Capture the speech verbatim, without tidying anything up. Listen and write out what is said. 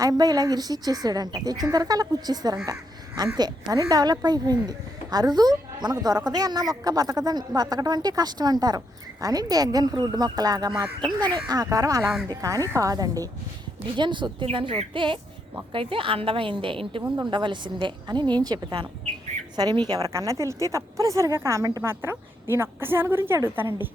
ఆ అబ్బాయి ఇలా ఇరిసి ఇచ్చేసాడంట. తెచ్చిన తర్వాత అలా కుచ్చేస్తారంట, అంతే. కానీ డెవలప్ అయిపోయింది. అరుదు మనకు దొరకదే అన్న మొక్క బతకద బతకడం అంటే కష్టం అంటారు. కానీ డ్రాగన్ ఫ్రూట్ మొక్కలాగా మాత్రం దాని ఆకారం అలా ఉంది. కానీ కాదండి, డిజైన్ సుత్తి దాన్ని చూస్తే మొక్క అయితే అందమైందే, ఇంటి ముందు ఉండవలసిందే అని నేను చెబుతాను. సరే, మీకు ఎవరికన్నా తెలిస్తే తప్పనిసరిగా కామెంట్ మాత్రం దీని ఒక్కసారి గురించి అడుగుతానండి.